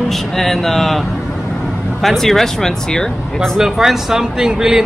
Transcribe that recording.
And fancy restaurants here. But we'll find something really